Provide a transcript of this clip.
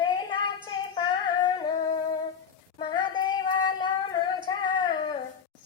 बेलाचे पान महादेवाला माझ्या.